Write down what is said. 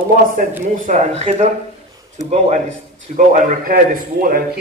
Allah sent Musa and Khidr to go and repair this wall and keep.